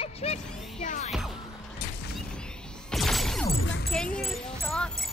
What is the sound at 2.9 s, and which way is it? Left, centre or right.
Music, centre.